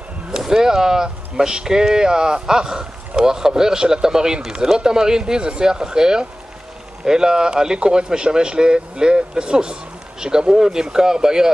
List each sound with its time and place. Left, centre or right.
0.5 s speech: centre